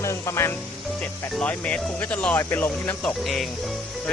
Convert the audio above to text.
หนึ่งประมาณ 700-800 เมตร คุณก็จะลอยไปลงที่น้ำตกเอง